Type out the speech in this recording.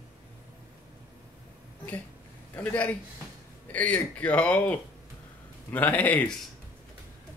Okay, come to Daddy. There you go. Nice.